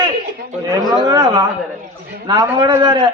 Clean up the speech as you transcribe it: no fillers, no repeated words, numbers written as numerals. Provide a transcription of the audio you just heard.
ఏం మొగడావా? నా మొగడే సరే.